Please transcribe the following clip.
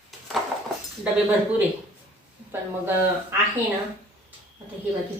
डबे भरपूर आहे, पण मग आहे ना. आता हे बाकी.